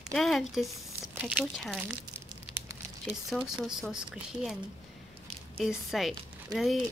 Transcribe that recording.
Then I have this Peko-chan, which is so so so squishy and is like really